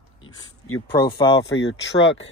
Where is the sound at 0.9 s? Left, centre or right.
Left.